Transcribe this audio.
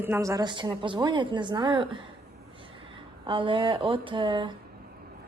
Нам зараз чи не позвонять, не знаю. Але от.